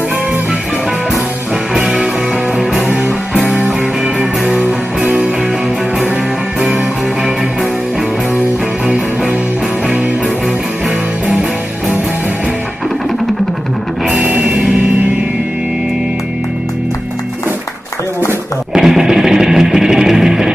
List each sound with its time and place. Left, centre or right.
1.7 s music: centre
4.5 s music: centre
14.2 s music: right
18.7 s music: centre